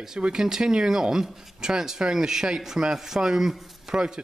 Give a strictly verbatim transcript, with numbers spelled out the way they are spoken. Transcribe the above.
So we're continuing on, transferring the shape from our foam prototype.